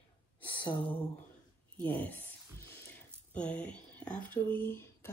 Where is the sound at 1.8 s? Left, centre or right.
Centre.